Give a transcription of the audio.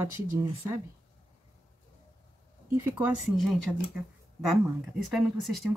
Batidinha, sabe? E ficou assim, gente, a dica da manga. Espero muito que vocês tenham